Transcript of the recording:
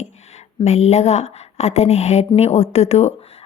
మెల్లగా అతని హెడ్ని ఒత్తుతూ.